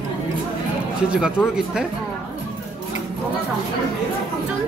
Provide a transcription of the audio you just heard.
치즈가 쫄깃해? 어. 엄청.